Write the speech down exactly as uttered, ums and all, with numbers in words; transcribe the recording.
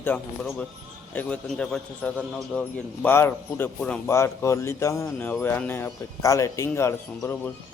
લીધા છે, બરોબર. એક, બે, ત્રણ, ચાર, પાંચ, છ, સાત, આઠ, નવ, દસ, અગિયાર, બાર, પૂરેપૂરા બાર ઘર લીધા છે. અને હવે આને આપણે કાલે ટીંગાડશું, બરોબર.